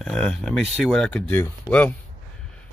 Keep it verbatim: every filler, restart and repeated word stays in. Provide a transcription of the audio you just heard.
Uh, let me see what I could do. Well,